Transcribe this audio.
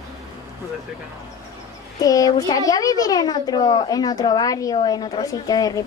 No decir que no. ¿Te gustaría vivir en otro barrio, en otro sitio de?